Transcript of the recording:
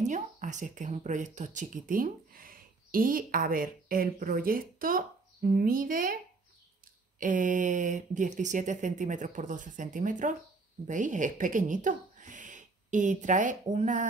Así es que es un proyecto chiquitín. Y a ver, el proyecto mide 17 centímetros por 12 centímetros, ¿veis? Es pequeñito. Y trae una